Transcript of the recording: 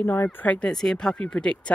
Pregnancy and Puppy Predictor.